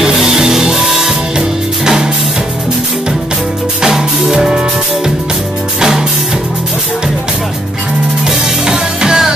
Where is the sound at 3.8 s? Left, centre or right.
Centre.